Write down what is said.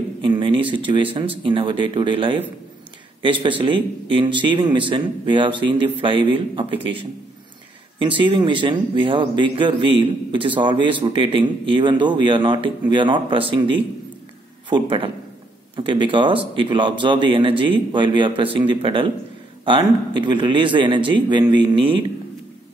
In many situations in our day-to-day life, especially in sewing machine, we have seen the flywheel application. In sewing machine, we have a bigger wheel which is always rotating even though we are not pressing the foot pedal. Okay, because it will absorb the energy while we are pressing the pedal and it will release the energy when we need.